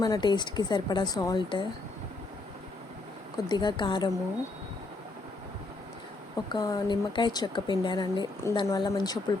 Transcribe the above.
మన టేస్ట్కి సరిపడా సాల్ట్, కొద్దిగా కారము, ఒక నిమ్మకాయ చెక్క పిండానండి, దానివల్ల మంచిగా పులుపు.